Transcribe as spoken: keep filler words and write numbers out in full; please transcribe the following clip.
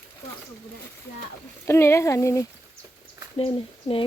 บอกกับบ่ได้จ้า ต้นนี้ได้สานี่นี่ เด้นี่แหนง